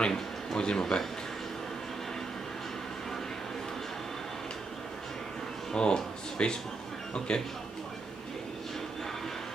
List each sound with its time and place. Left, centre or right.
0.1 s speech: left
5.7 s a man's voice: left